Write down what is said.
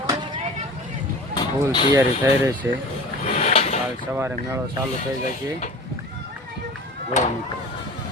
ફૂલ તૈયારી થઈ રહી છે. કાલ સવારે મેળો ચાલુ થઈ જાય છે. જો મિત્રો.